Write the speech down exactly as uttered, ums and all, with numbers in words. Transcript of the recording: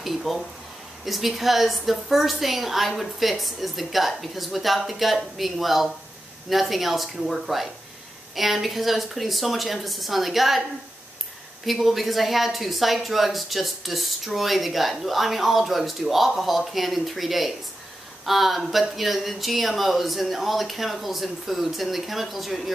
People is because the first thing I would fix is the gut, because without the gut being well, nothing else can work right. And because I was putting so much emphasis on the gut, people, because I had to, psych drugs just destroy the gut. I mean, all drugs do. Alcohol can in three days. Um, but, you know, the G M Os and all the chemicals in foods and the chemicals you're, you're